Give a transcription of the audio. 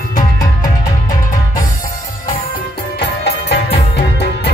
(no speech)